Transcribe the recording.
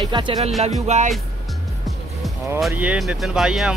का channel, love you guys. और ये नितिन भाई हैं।